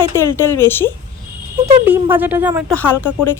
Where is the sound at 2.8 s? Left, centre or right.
Centre.